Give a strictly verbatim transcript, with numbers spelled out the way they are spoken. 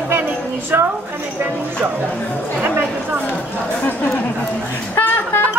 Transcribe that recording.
Ben ik niet zo en ik ben niet zo. En ben ik het dan niet.